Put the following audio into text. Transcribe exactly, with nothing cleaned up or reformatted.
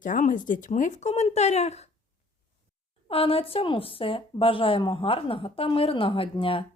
З дітьми в коментарях. А на цьому все. Бажаємо гарного та мирного дня!